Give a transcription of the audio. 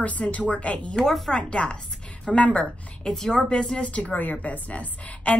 Person to work at your front desk. Remember, it's your business to grow your business. And